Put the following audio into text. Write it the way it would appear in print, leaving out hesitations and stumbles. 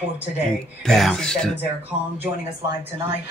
Today. Past. ABC 7's Eric Hong joining us live tonight.